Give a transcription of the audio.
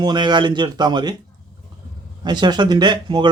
3.25 inch എടുത്താൽ മതി. അതിനുശേഷം ഇതിന്റെ മുകൾ